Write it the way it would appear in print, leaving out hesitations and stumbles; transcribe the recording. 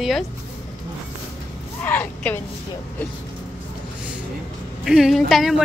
Dios. Qué bendición. También.